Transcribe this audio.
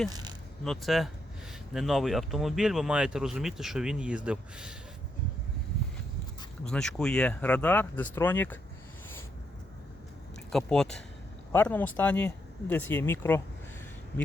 Але це не новий автомобіль, ви маєте розуміти, що він їздив. В значку є радар, дистронік, капот в гарному стані, десь є мікро.